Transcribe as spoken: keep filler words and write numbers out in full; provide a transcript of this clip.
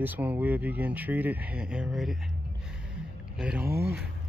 This one will be getting treated and aerated later on.